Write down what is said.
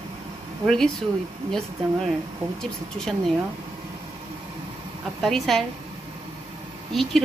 월계수 6장을 고깃집에서 주셨네요. 앞다리살 2kg.